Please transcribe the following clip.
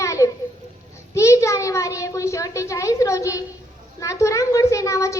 मिळाले. 30 जानेवारी 1948 रोजी नाथुराम गोडसे नावाचे.